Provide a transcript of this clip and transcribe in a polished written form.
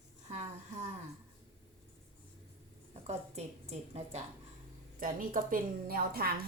55 แล้วก็77นะจ๊ะ จ้ะนี่ก็เป็นแนวทาง